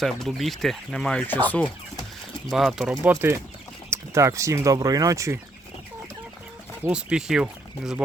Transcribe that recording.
Все, буду бігти, не маю часу. Багато роботи. Так, всім доброї ночі. Успіхів. Не забувайте.